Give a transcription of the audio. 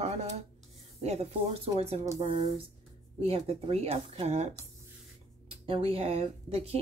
We have the Four of Swords in reverse. We have the Three of Cups. And we have the King.